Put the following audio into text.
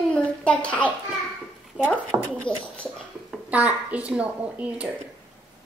Move the cake. No, that is not what you do.